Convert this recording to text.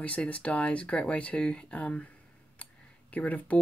Obviously this dye is a great way to get rid of